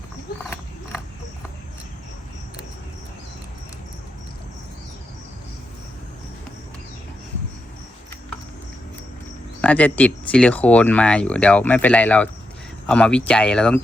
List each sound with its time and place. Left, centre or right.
9.6 s speech: centre